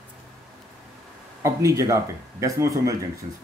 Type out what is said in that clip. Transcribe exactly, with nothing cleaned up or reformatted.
अपनी जगह पे, डेस्मोसोमल जंक्शंस।